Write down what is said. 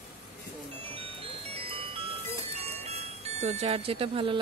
তো যার যেটা ভালো।